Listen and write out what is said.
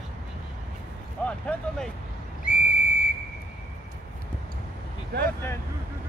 All right, 10 for me. 10, 10, 2, 2, 2.